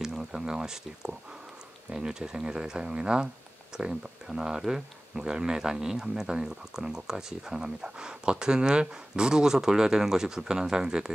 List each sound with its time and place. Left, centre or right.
0.0 s speech: centre